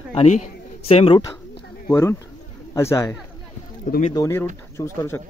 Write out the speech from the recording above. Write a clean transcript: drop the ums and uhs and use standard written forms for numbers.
आणि same route वरून असं आहे. तर तुम्ही दोन्ही रूट चूज करू शकता.